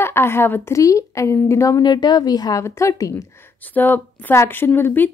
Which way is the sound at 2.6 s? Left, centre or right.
Left.